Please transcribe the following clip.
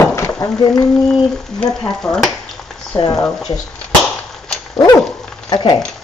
I'm gonna need the pepper. So just, ooh, okay.